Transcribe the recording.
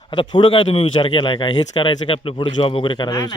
आता पुढं काय तुम्ही विचार केलाय काय, हेच करायचं का आपलं पुढे जॉब वगैरे करायचा विचार?